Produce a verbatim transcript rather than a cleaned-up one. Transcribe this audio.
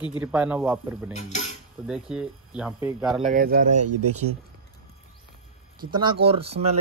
की कृपा है ना वो आप पर बनेगी। तो देखिए यहाँ पे गारा लगाया जा रहा है, ये देखिए कितना और समय।